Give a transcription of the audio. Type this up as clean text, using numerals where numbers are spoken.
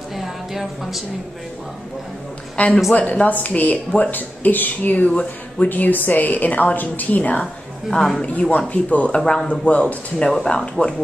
They are functioning very well. And lastly, what issue would you say in Argentina you want people around the world to know about? What